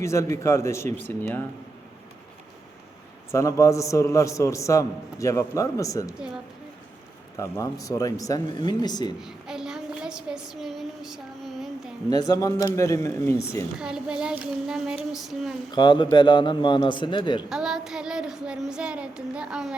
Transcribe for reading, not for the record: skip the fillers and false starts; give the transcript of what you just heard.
Güzel bir kardeşimsin ya. Sana bazı sorular sorsam cevaplar mısın? Cevaplar. Tamam, sorayım. Sen mümin misin? Elhamdülillah şüphesiz müminim, inşallah müminim de. Ne zamandan beri müminsin? Kalbela günden beri Müslümanım. Kalu belanın manası nedir? Allah-u Teala ruhlarımızı yaradığında.